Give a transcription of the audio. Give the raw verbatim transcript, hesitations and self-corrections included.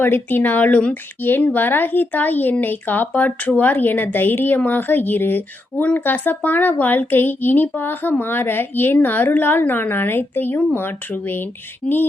படுத்தினாலும் என் வராகி தாய் என்னை காப்பாற்றுவார் என தைரியமாக இரு. உன் கசப்பான வாழ்க்கை இனிப்பாக மாற என் அருளால் நான் அனைத்தையும் மாற்றுவேன். நீ.